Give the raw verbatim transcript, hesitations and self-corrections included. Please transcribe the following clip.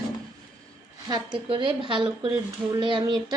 হাতে করে ভালো করে ঢলে আমি এটা।